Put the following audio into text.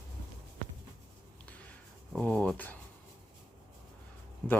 Вот. Да.